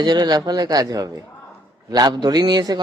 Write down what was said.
জোরে লাফালে কাজ হবে। লাভ দড়ি নিয়েছে।